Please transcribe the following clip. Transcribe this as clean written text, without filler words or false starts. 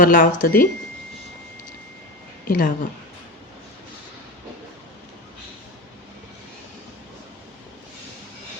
లా వస్తుంది ఇలాగా.